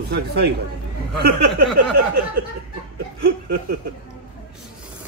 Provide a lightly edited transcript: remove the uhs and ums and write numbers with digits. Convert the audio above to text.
さっきサイン書いてる。